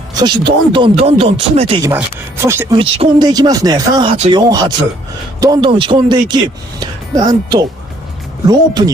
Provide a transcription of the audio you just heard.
そしてどんどんどんどん詰めていきます。そして打ち込んでいきますね。3発、4発。どんどん打ち込んでいき、なんと、ロープに。